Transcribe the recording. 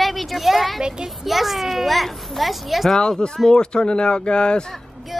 Maybe your friend. Yes. How's the s'mores turning out, guys? Good.